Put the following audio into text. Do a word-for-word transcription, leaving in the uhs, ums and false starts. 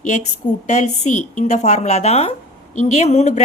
X கூட்டல் C. இந்த formula தான். இங்கே மூணு.